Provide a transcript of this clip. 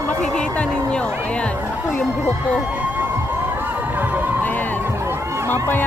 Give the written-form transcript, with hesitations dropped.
Makikita ninyo. Ayan. Ako yung buhok ko. Ayan. Mapaya.